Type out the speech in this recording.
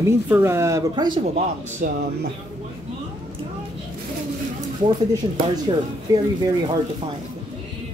I mean, for the price of a box, 4th edition cards here are very, very hard to find.